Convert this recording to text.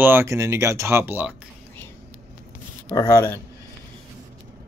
Block, and then you got the hot block or hot end.